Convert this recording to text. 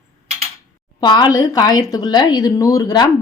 பால் காயறதுக்குள்ளே இது 100 கிராம்.